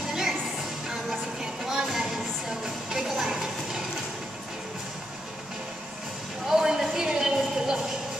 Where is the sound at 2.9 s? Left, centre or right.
Centre.